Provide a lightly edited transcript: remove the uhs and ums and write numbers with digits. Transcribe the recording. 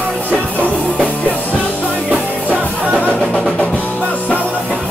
Marchando, que salta y.